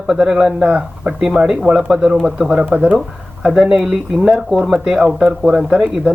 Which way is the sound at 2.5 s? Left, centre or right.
Right.